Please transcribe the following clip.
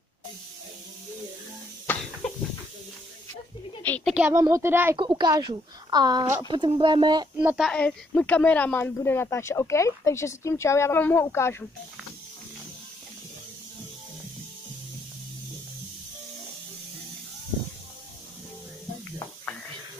Hej, tak já vám ho teda jako ukážu a potom budeme natáčet, můj kameraman bude natáčet, OK? Takže zatím čau, já vám ho ukážu.